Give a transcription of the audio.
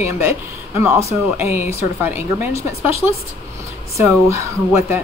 Gambit. I'm also a certified anger management specialist. So what that